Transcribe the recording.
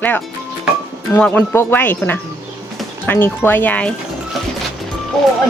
แล้ว หมวกมันปกไว้คุณนะ อันนี้ครัวยาย โอ้ย